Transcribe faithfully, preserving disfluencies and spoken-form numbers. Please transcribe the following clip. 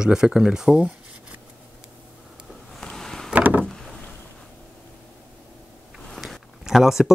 Je le fais comme il faut. Alors, c'est pas